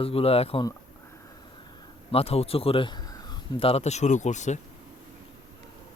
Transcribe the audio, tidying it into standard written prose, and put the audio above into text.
গাছগুলো এখন মাথা উঁচু করে দাঁড়াতে শুরু করছে।